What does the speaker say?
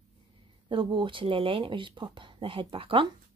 Little water lily. Let me just pop the head back on.